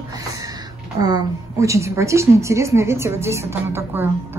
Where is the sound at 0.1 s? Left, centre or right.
Centre.